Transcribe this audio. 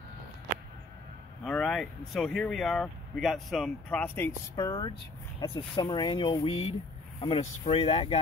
All right, and so here we are. We got some prostate spurge. That's a summer annual weed. I'm gonna spray that guy.